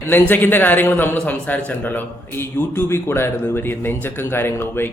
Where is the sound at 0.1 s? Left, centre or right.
Left.